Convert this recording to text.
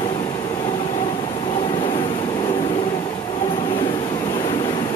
(no speech)